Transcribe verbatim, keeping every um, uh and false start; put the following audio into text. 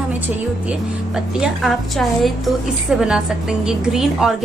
हमें चाहिए होती है पत्तियां। आप चाहे तो इससे बना सकते हैं, ये ग्रीन ऑर्गेनिक।